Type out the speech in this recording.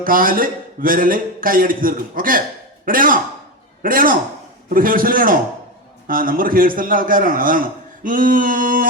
കാല്, വിരല്, കൈ അടിച്ച് തീർക്കും. ഓക്കെ, റെഡിയാണോ? റെഡിയാണോ? റിഹേഴ്സൽ വേണോ? ആ, നമ്മൾ റിഹേഴ്സലിന്റെ ആൾക്കാരാണ്, അതാണ്.